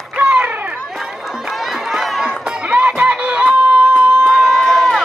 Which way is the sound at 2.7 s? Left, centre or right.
Right.